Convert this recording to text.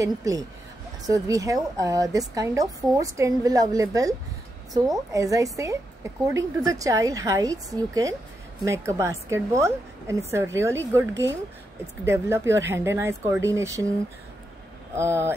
Can play. So we have this kind of four stand will available. So as I say, according to the child heights, you can make a basketball, and it's a really good game. It's develop your hand and eyes coordination.